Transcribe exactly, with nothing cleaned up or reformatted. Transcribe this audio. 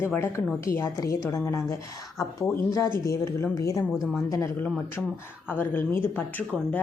வடக்கு நோக்கி யாத்திரையை தொடங்கினாங்க. அப்போது இந்திராதி தேவர்களும் வேதம் ஓதும் அந்தணர்களும் மற்றும் அவர்கள் மீது பற்று கொண்ட.